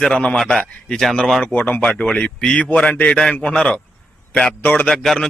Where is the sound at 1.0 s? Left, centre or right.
Centre.